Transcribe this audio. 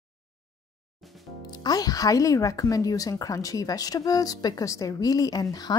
I highly recommend using crunchy vegetables because they really enhance